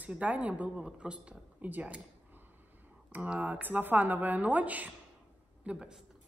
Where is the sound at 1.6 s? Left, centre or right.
Right.